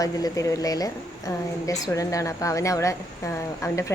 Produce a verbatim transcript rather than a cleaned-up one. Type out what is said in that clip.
കോളേജിൽ തിരുവല്ലയിൽ എന്റെ സ്റ്റുഡന്റാണ്. അപ്പോൾ അവനവിടെ അവന്റെ.